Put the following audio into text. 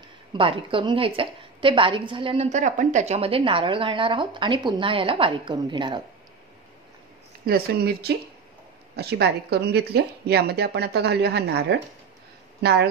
बारीक करून घ्यायचं आहे. ते बारीक झाल्यानंतर आपण त्याच्यामध्ये नारळ घालणार आहोत आणि पुन्हा याला बारीक करून घेणार आहोत. लसूण मिरची अशी बारीक करून घेतली आहे. यामध्ये आपण आता घालूया हा नारळ. नारळ.